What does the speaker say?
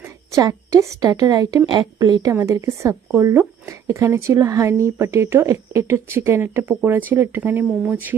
চারটে starter item এক প্লেটে আমাদেরকে সার্ভ করলো। এখানে ছিল হানি পটেটো, এটা চিকেন একটা পকোড়া ছিল, একটুখানি মোমো ছিল।